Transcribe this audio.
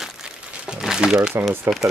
These are some of the stuff that